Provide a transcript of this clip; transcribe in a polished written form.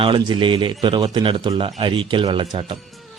എറണാകുളം ജില്ലയിലെ പിറവത്തിനടുത്തുള്ള അരീക്കൽ വെള്ളച്ചാട്ടം.